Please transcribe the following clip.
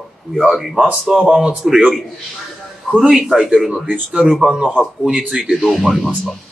クやリマスター版を作るより、古いタイトルのデジタル版の発行についてどう思われますか？